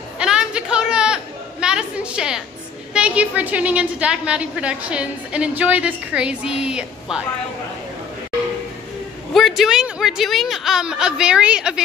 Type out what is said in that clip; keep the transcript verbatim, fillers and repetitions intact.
And I'm Dakota Madison Shantz. Thank you for tuning into Dak Maddie Productions and enjoy this crazy vlog. We're doing we're doing um, a very a very.